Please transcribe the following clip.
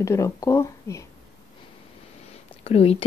부드럽고, 예. 그리고.